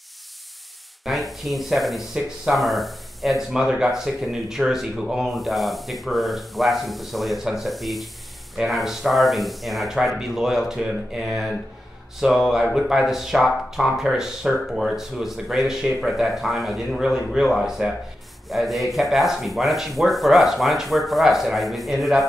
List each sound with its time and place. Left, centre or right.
1.0 s speech: centre